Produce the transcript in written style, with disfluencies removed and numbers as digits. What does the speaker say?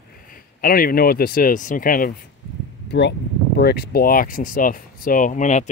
I don't even know what this is. Some kind of bricks, blocks and stuff. So I'm gonna have to